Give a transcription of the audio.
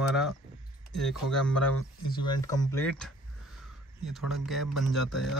हमारा एक हो गया हमारा इवेंट कंप्लीट। ये थोड़ा गैप बन जाता है यार।